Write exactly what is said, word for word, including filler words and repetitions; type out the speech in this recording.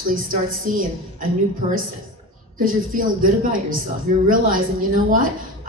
Start seeing a new person because you're feeling good about yourself. You're realizing, you know what?